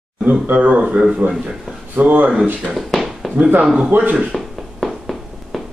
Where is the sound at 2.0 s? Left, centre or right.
Right.